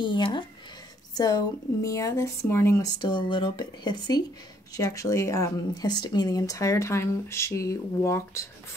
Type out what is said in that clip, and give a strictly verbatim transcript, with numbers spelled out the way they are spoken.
Mia. So Mia this morning was still a little bit hissy. She actually um, hissed at me the entire time she walked.